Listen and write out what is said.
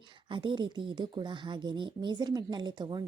ಅದೇ ರೀತಿ ಇದು ಕೂಡ ಹಾಗೇನೆ ಮೆಜರ್ಮೆಂಟ್ನಲ್ಲಿ ತೊಗೊಂಡು.